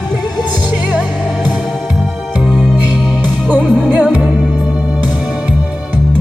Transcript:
내지 않는 이 운명은.